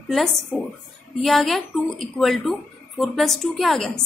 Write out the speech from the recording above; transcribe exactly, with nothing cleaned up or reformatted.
plus four, ये आ गया two equal to four plus two क्या आ गया?